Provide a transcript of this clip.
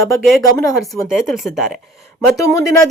ಬಗ್ಗೆ ಗಮನ ಹರಿಸುವಂತೆ ತಿಳಿಸಿದ್ದಾರೆ. ಮತ್ತು ಮುಂದಿನ.